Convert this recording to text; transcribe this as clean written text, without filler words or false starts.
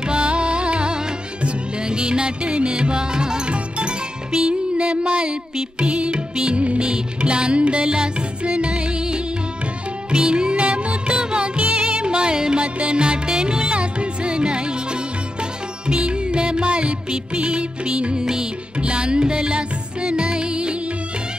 සුළඟි නටනවා. පින්න මල් පිපි පින්නේ ලන්ද ලස්සනයි. පින්න මුතු වගේ මල් මත නටනු ලස්සනයි. පින්න මල් පිපි පින්නේ ලන්ද ලස්සනයි.